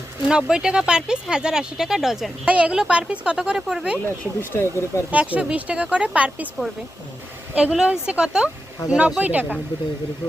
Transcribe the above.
90 টাকা per piece, 1080 টাকা dozen. ভাই, এগুলো পার পিস কত করে পড়বে? 120 টাকা করে পার পিস। 120 টাকা করে পার পিস পড়বে। এগুলো হচ্ছে কত? 90 টাকা। 90 টাকা করে।